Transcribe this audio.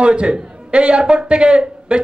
হয়েছে। এই এয়ারপোর্ট থেকে।